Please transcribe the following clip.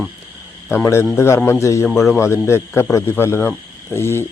നമ്മൾ എന്ത് കർമ്മം ചെയ്യുമ്പോഴും അതിന്റെയൊക്കെ പ്രതിഫലനം ഈ